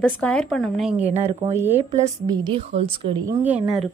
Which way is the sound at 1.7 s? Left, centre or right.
Right.